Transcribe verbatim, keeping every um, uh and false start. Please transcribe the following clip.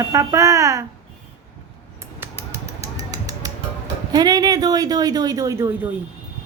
পাপা, হ্যাঁ, নে নে, দই দই দই দই দই দই।